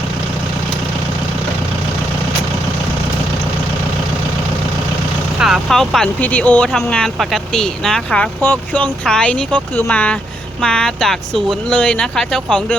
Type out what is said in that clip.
ค่ะเพลาปั่น PTO ทำงานปกตินะคะ พวกช่วงท้ายนี่ก็คือมาจากศูนย์เลยนะคะ เจ้าของเดิม